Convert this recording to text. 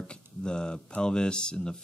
The pelvis and the